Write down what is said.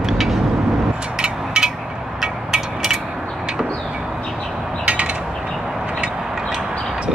So